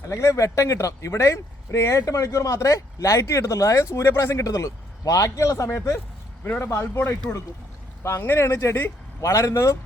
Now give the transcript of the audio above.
അല്ലെങ്കിൽ വെട്ടം കിട്ടണം. ഇവിടെയും ഒരു 7-8 മണിക്കൂർ മാത്രമേ ലൈറ്റ് കിട്ടത്തുള്ളൂ, അതായത് സൂര്യപ്രകാശം കിട്ടത്തുള്ളൂ. ബാക്കിയുള്ള സമയത്ത് ഇവരിവിടെ ബൾബോടെ ഇട്ട് കൊടുക്കും. അപ്പം അങ്ങനെയാണ് ചെടി വളരുന്നതും.